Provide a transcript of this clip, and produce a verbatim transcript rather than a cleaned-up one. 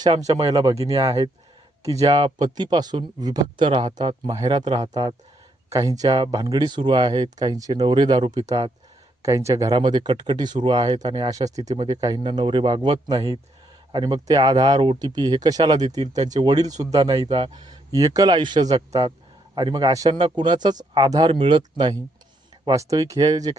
अशा आमच्या महिला भगिनी आहेत की ज्या पतीपासून विभक्त राहतात, माहेरात राहतात, काहींच्या भानगडी सुरू आहेत, काहींचे नवरे दारू पितात, काहींच्या घरामध्ये कटकटी सुरू आहेत आणि अशा स्थितीमध्ये काहींना नवरे वागवत नाहीत आणि मग ते आधार, O T P हे कशाला देतील? त्यांचे वडीलसुद्धा नाहीत, एकल आयुष्य जगतात आणि मग अशांना कुणाचाच आधार मिळत नाही. वास्तविक हे जे.